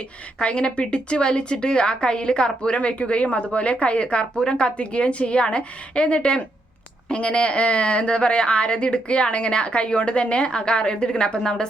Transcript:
കൈ ഇങ്ങനെ പിടിച്ച് വലിച്ചിട്ട് ആ കയ്യിൽ കർപ്പൂരം വെക്കുകയും അതുപോലെ കർപ്പൂരം കത്തിക്കുകയും ചെയ്യാണ്. എന്നിട്ട് ഇങ്ങനെ എന്താ പറയുക, ആരതി എടുക്കുകയാണ്. ഇങ്ങനെ കൈ കൊണ്ട് തന്നെ ആരതി എടുക്കണം. അപ്പം നമ്മുടെ